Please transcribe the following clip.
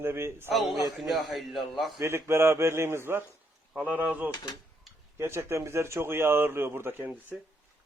Bir samimiyetimiz, Allah ilahe illallah. birlik beraberliğimiz var. Allah razı olsun. Gerçekten bizleri çok iyi ağırlıyor burada kendisi.